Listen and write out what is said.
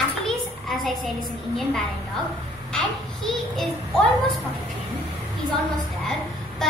Achilles, as I said, is an Indian Barren dog, and he is almost potty trained. He's almost there.